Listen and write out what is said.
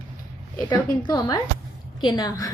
এটাও কিন্তু আমার কেনা।